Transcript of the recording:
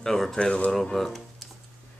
Overpaid a little, but.